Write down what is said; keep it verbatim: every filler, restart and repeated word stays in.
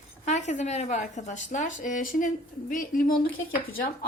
Herkese merhaba arkadaşlar. Ee, şimdi bir limonlu kek yapacağım.